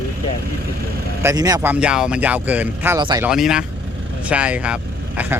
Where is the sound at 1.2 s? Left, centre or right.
Centre.